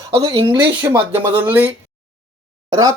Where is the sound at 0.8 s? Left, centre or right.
Centre.